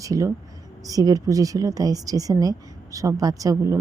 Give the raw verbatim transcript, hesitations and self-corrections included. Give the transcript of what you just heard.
ছিল, শিবের পুজো ছিল, তাই স্টেশনে সব বাচ্চাগুলো।